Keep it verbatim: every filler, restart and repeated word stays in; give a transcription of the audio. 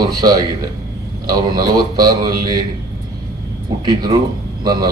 ವರ್ಷ ಆಗಿದೆ. ಅವರು ನಲವತ್ತಾರರಲ್ಲಿ ಹುಟ್ಟಿದ್ರು. ನನ್ನ.